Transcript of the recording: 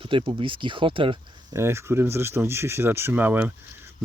Tutaj pobliski hotel, w którym zresztą dzisiaj się zatrzymałem.